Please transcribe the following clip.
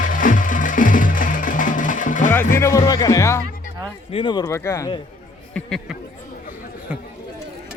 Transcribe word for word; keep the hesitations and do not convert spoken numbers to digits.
ನೀನು ಬರ್ಬೇಕನಯ್ಯ? ನೀನು ಬರ್ಬೇಕಾ?